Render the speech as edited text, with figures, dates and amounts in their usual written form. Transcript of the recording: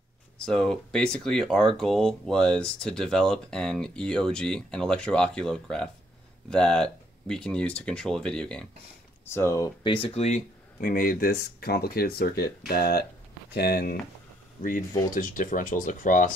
So basically our goal was to develop an EOG, an electrooculograph, that we can use to control a video game. So basically we made this complicated circuit that can read voltage differentials across